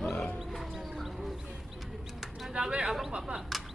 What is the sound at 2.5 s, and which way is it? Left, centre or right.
Speech, centre.